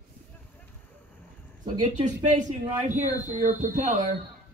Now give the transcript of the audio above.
So get your spacing right here for your propeller.